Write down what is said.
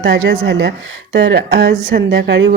ताज्या झाल्या. तर आज संध्याकाळी.